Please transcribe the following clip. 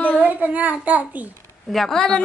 Ternyata. Nggak.